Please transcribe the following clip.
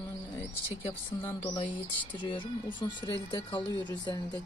Çiçek yapısından dolayı yetiştiriyorum. Uzun süreli de kalıyor üzerinde.